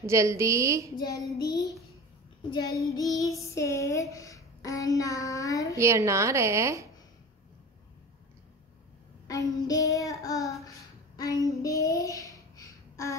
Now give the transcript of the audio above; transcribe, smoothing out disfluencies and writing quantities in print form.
जल्दी जल्दी जल्दी से अनार। ये अनार है। अंडे।